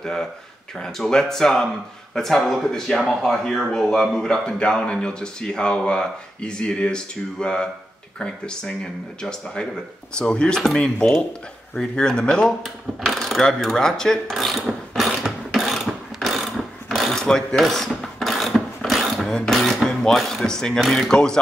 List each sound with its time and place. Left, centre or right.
0.0 s a man's voice: centre
13.0 s speech: centre
13.7 s a man's voice: centre
14.3 s mechanisms: centre
17.1 s mechanisms: centre
19.2 s a sound: centre
20.0 s a man's voice: centre